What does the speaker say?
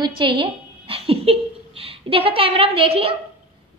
दूध चाहिए? देखा, कैमरा में देख लिया।